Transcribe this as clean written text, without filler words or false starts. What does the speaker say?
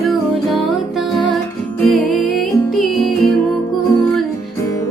লতার একটি মুকুল।